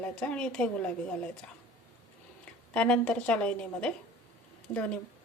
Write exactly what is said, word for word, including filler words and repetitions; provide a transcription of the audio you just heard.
घालायचा आणि इथे गुलाबी घालायचा. त्यानंतरच्या लाईनीमध्ये दोन्ही.